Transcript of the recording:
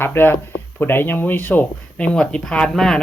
ครับเด้อ ผู้ใดยังบ่มีโชคในงวดที่ผ่านมา